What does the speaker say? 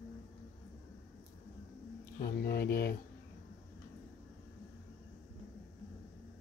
I have no idea.